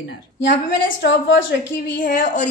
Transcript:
यहाँ पे मैंने स्टॉप वॉच रखी हुई है और।